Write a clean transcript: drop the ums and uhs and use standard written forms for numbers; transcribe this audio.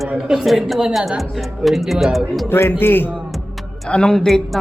21 yata? 21. 20. Anong date ng